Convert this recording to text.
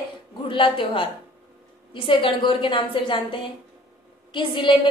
घुड़ला त्योहार, जिसे गणगौर के नाम से भी जानते हैं, किस जिले में